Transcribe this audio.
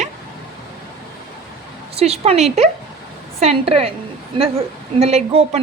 Stitch பண்ணிவிட்டு centre இந்த leg open.